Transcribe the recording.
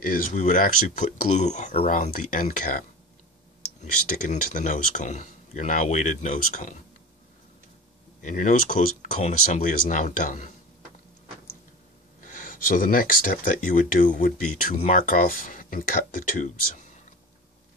Is we would actually put glue around the end cap. You stick it into the Nosecone, your now weighted nose cone. And your nose cone assembly is now done. So the next step that you would do would be to mark off and cut the tubes.